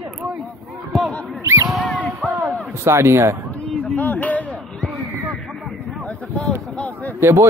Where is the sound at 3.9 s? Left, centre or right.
Left.